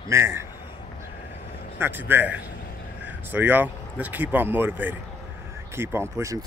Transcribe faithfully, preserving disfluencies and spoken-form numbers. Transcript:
Man, not too bad. So y'all, let's keep on motivating. Keep on pushing.